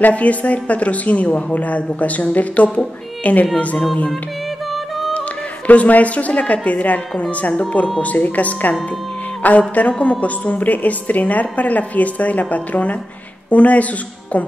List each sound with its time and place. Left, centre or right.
0.0 s a woman's voice: left
5.7 s a woman's voice: left